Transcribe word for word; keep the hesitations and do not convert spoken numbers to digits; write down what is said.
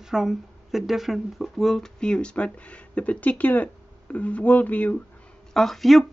From the different world views, but the particular worldview, ach, view.